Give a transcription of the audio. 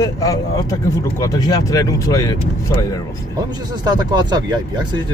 A takhle furt dokola, takže já trénuju celý den vlastně. Ale může se stát taková třeba VIP, jak se